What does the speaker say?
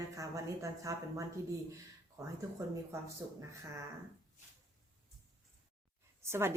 นะคะ วันนี้ตอนเช้าเป็นวันที่ดี ขอให้ทุกคนมีความสุขนะคะ สวัสดี